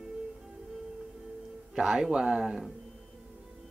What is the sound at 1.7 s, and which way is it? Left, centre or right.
Speech, centre.